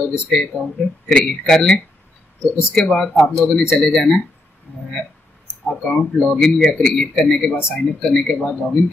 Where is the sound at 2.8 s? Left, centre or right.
Centre.